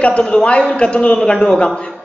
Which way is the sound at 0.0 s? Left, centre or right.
Left.